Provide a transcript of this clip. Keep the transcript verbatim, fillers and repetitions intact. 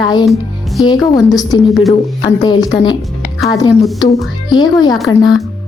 ರಾಯನ್, ಹೇಗೋ ಹೊಂದಿಸ್ತೀನಿ ಬಿಡು ಅಂತ ಹೇಳ್ತಾನೆ. ಆದರೆ ಮುತ್ತು, ಹೇಗೋ ಯಾಕಣ್ಣ?